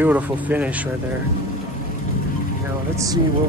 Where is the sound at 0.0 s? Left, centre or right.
Centre.